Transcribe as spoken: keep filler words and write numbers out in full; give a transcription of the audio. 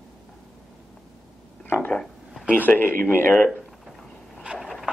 Okay. When you say he, you mean Eric?